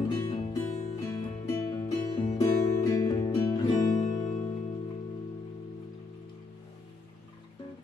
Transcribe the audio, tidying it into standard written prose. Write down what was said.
(no speech)